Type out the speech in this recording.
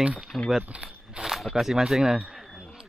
Buat lokasi mancing nah.